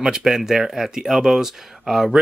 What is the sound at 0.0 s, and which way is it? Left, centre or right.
Speech, centre.